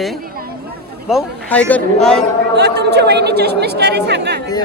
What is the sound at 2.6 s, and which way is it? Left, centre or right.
Speech, right.